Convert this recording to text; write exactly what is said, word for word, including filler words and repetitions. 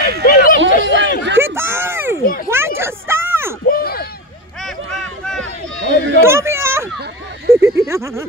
Keep going! Why'd you stop? Go, Mia!